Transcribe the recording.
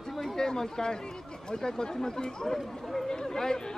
っち向いて、もう一回、もう一回こっち向き。はい。